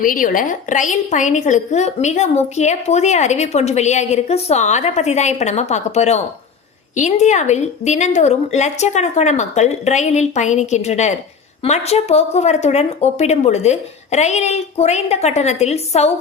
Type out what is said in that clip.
வீடியோல ரயில் பயணிகளுக்கு மிக முக்கிய புதிய அறிவிப்பு ஒன்று வெளியாகியிருக்கு. ஸோ அதை பத்தி தான் இப்ப நம்ம பார்க்க போறோம். இந்தியாவில் தினந்தோறும் லட்சக்கணக்கான மக்கள் ரயிலில் பயணிக்கின்றனர். மற்ற போக்குவரத்துடன் ஒப்பிடும் பொழுது ரயிலில் குறைந்த கட்டணத்தில்.